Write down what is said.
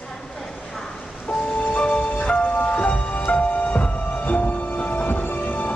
ชั้น 7ค่ะ